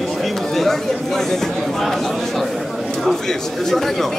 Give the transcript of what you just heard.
Of course it is. It's no.